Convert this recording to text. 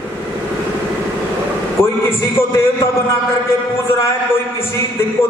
कोई किसी को देवता बना करके पूज रहा है, कोई किसी को।